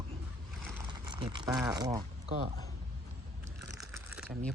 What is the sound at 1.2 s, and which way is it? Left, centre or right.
Speech, centre.